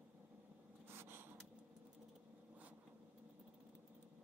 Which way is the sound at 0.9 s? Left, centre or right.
Right.